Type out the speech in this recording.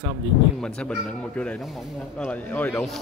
Xong dĩ nhiên mình sẽ bình luận một chủ đề nóng bỏng nữa, đó là ôi đụng.